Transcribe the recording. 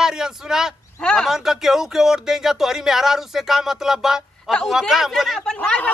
आर्यन सुना। हाँ। हमन का केहू के वोट दें जा, तोहरी मेहरारू से का मतलब बा? अब वहाँ का हम बोली? अपन माई।